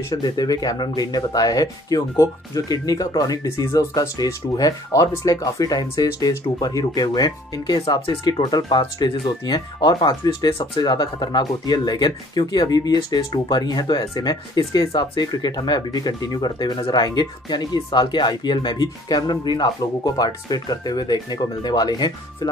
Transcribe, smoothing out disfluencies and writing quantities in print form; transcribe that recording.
देते हुए Cameron green ने बताया है कि उनको जो किडनी का क्रॉनिक डिसीज है उसका स्टेज 2 है और पिछले काफी टाइम से स्टेज 2 पर ही रुके हुए हैं। इनके हिसाब से इसकी टोटल 5 स्टेजेस होती हैं और पांचवी स्टेज सबसे ज्यादा खतरनाक होती है, लेकिन क्योंकि अभी भी ये स्टेज 2 पर ही है तो ऐसे में इसके हिसाब से क्रिकेट हमें अभी भी कंटिन्यू करते हुए नजर आएंगे। यानी कि इस साल के आईपीएल में भी कैमरन ग्रीन आप लोगों को पार्टिसिपेट करते हुए देखने को मिलने वाले हैं।